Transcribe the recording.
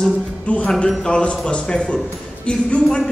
$200 per square foot. If you want